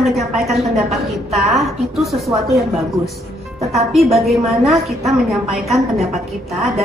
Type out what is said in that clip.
Menyampaikan pendapat kita itu sesuatu yang bagus. Tetapi bagaimana kita menyampaikan pendapat kita.